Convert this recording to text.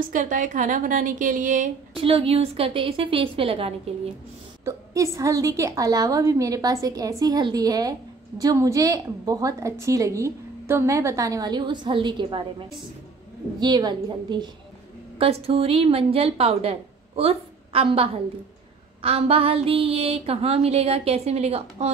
Use करता है खाना बनाने के लिए, कुछ लोग यूज़ करते हैं इसे फेस पे लगाने के लिए। तो इस हल्दी के अलावा भी मेरे पास एक ऐसी हल्दी है जो मुझे बहुत अच्छी लगी, तो मैं बताने वाली हूँ उस हल्दी के बारे में। ये वाली हल्दी कस्तूरी मंजल पाउडर उर्फ आंबा हल्दी। आंबा हल्दी ये कहाँ मिलेगा, कैसे मिलेगा?